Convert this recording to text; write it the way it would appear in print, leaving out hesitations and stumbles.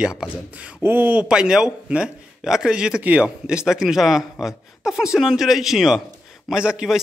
Rapaziada, o painel, né? Eu acredito aqui, ó. Esse daqui já, ó, tá funcionando direitinho, ó. Mas aqui vai